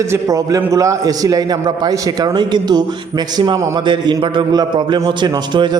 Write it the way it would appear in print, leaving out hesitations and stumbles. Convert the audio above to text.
যে প্রবলেমগুলো এসি লাইনে আমরা পাই, সে কারণেই কিন্তু ম্যাক্সিমাম আমাদের ইনভার্টারগুলো প্রবলেম হচ্ছে, নষ্ট হয়ে যাচ্ছে।